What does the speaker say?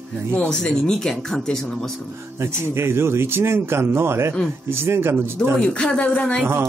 もうすでに2件鑑定書の申し込み。どういうこと？ 1年間のあれ、1年間のどういう体占い的。